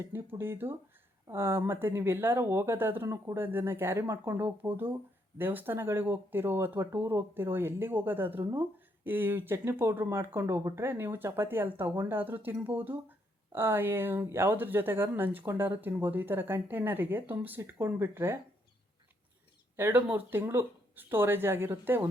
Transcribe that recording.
ಚಟ್ನಿ ಪುಡಿ ಇದು. ಮತ್ತು ನೀವೆಲ್ಲಾರು ಹೋಗೋದಾದ್ರೂ ಕೂಡ ಇದನ್ನು ಕ್ಯಾರಿ ಮಾಡ್ಕೊಂಡು ಹೋಗ್ಬೋದು. ದೇವಸ್ಥಾನಗಳಿಗೆ ಹೋಗ್ತಿರೋ ಅಥವಾ ಟೂರ್ ಹೋಗ್ತಿರೋ, ಎಲ್ಲಿಗೆ ಹೋಗೋದಾದ್ರೂ ಈ ಚಟ್ನಿ ಪೌಡ್ರು ಮಾಡ್ಕೊಂಡು ಹೋಗ್ಬಿಟ್ರೆ ನೀವು ಚಪಾತಿ ಅಲ್ಲಿ ತೊಗೊಂಡಾದರೂ ತಿನ್ಬೋದು, ಯಾವುದ್ರ ಜೊತೆಗಾದ್ರು ನಂಚ್ಕೊಂಡಾದ್ರು ತಿನ್ಬೋದು. ಈ ಥರ ಕಂಟೈನರಿಗೆ ತುಂಬಿಸಿಟ್ಕೊಂಡ್ಬಿಟ್ರೆ 2-3 ತಿಂಗಳು ಸ್ಟೋರೇಜ್ ಆಗಿರುತ್ತೆ.